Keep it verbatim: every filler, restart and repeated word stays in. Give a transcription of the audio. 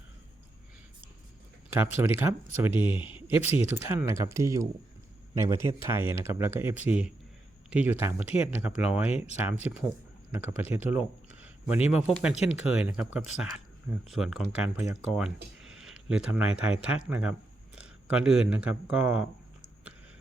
ครับสวัสดีครับ สวัสดี FC ทุกท่านนะครับที่อยู่ ในประเทศไทยนะครับแล้วก็ FC ที่อยู่ต่างประเทศนะครับหนึ่งร้อยสามสิบหกนะครับประเทศทั่วโลก วันนี้มาพบกันเช่นเคยนะครับกับศาสตร์ส่วนของการพยากรณ์ หรือทำนายทายทักนะครับ ก่อนอื่นนะครับก็